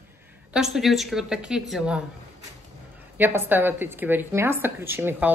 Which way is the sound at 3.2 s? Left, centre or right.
Centre.